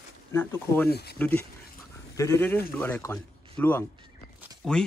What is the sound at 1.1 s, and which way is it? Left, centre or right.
Speech, centre.